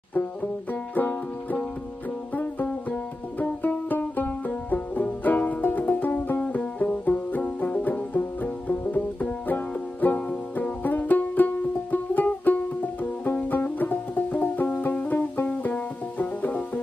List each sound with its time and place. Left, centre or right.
0.1 s banjo: left
2.3 s music: left
6.4 s music: left
15.4 s music: left